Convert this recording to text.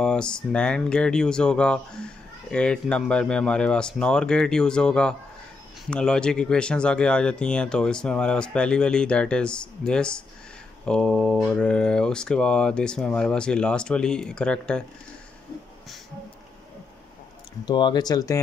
पास NAND gate use होगा। 8 number में हमारे पास nor gate use होगा। लॉजिक इक्वेशंस आगे आ जाती हैं, तो इसमें हमारे पास पहली वाली that is this, और उसके बाद इसमें हमारे पास ये लास्ट वाली करेक्ट है। तो आगे चलते हैं।